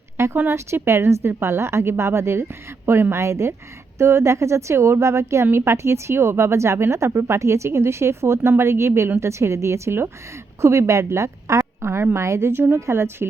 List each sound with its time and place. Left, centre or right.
0.2 s a woman's voice: right